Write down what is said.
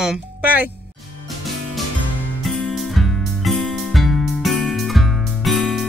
Bye.